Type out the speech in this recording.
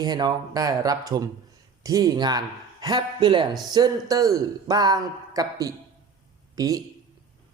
ให้น้องได้รับชมที่งาน Happy Land Center บางกะปิ ปิ